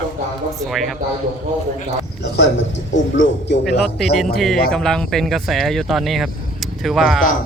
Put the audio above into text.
สวยครับ แล้วค่อยมาอุ้มลูกจูง เป็นรถตีดินที่กำลังเป็นกระแสอยู่ตอนนี้ครับ ถือว่า